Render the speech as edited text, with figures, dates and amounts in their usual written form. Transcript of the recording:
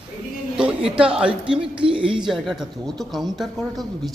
তো এটা আলটিমেটলি এই জায়গাটাতে ও তো কাউন্টার করাটা তো।